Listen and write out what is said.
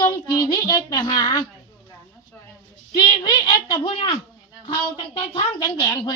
ง GPS ไปหา GPS แต่พุ่นน่ะ เข้าตั้งแต่ทางแดงๆ พุ่น